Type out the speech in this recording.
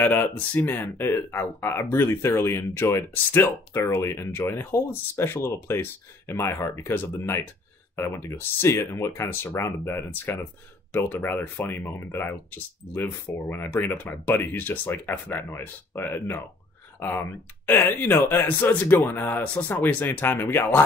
The Seaman, I really thoroughly enjoyed, still thoroughly enjoy, and it holds a special little place in my heart because of the night that I went to go see it and what kind of surrounded that. And it's kind of built a rather funny moment that I just live for. When I bring it up to my buddy, he's just like, F that noise. No. So it's a good one. So let's not waste any time, and we got a lot.